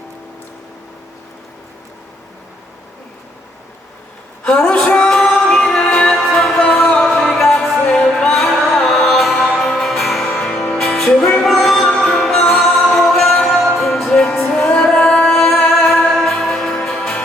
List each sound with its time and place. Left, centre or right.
4.7 s a sound: centre
5.5 s music: centre
16.0 s music: centre